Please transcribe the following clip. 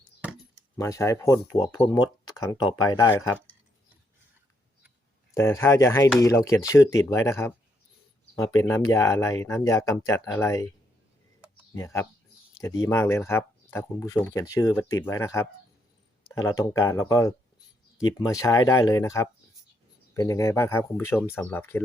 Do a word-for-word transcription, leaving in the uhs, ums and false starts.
มาใช้พ่นปลวกพ่นมดครั้งต่อไปได้ครับ แต่ถ้าจะให้ดีเราเขียนชื่อติดไว้นะครับ มาเป็นน้ำยาอะไร น้ำยากำจัดอะไร เนี่ยครับ จะดีมากเลยนะครับ ถ้าคุณผู้ชมเขียนชื่อมาติดไว้นะครับ ถ้าเราต้องการเราก็หยิบมาใช้ได้เลยนะครับ เป็นยังไงบ้างครับคุณผู้ชมสำหรับเคล็ด